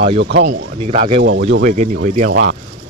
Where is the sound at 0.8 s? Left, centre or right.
Right.